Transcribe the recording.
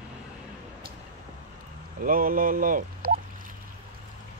Hello, hello, hello.